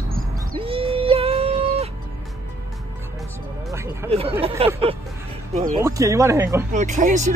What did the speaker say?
いやー、返しも長いな。オッケー言われへんこれ。返し。